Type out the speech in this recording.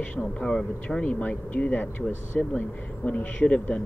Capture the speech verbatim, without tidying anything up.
Power of attorney might do that to a sibling when he should have done.